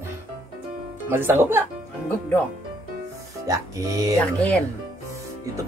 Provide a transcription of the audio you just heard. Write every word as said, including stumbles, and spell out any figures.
Masih sanggup nggak? Sanggup dong. Yakin? Yakin. Itu.